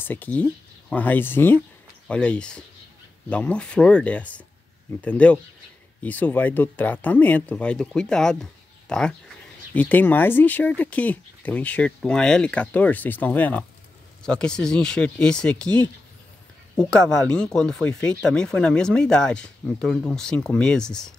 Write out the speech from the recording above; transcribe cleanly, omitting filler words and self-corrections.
Essa aqui, uma raizinha, olha isso. Dá uma flor dessa, entendeu? Isso vai do tratamento, vai do cuidado, tá? E tem mais enxerto aqui. Tem um enxerto, uma L14, vocês estão vendo, ó. Só que esses enxertos, esse aqui, o cavalinho, quando foi feito, também foi na mesma idade, em torno de uns 5 meses.